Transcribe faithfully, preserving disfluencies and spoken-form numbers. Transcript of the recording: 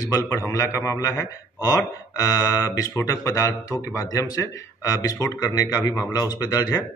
बल पर हमला का मामला है और विस्फोटक पदार्थों के माध्यम से विस्फोट करने का भी मामला उस पर दर्ज है।